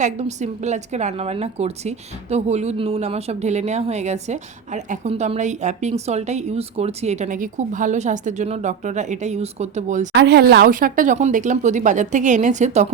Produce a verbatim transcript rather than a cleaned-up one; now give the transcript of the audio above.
একদম সিম্পল আজকে রান্নাবান্না করছি। তো হলুদ, নুন আমার সব ঢেলে নেওয়া হয়ে গেছে। আর এখন তো আমরা এই পিঙ্ক সল্টটাই ইউজ করছি, এটা নাকি খুব ভালো স্বাস্থ্যের জন্য, ডক্টররা এটা ইউজ করতে বলছে। আর হ্যাঁ, লাউ শাকটা যখন দেখলাম প্রদীপ বাজার থেকে এনেছে তখন।